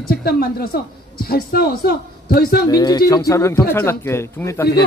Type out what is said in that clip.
대책단 만들어서 잘 싸워서 더 이상 민주주의를 경찰은 경찰답게, 중립답게.